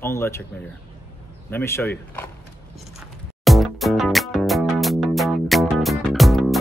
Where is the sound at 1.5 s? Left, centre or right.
Centre.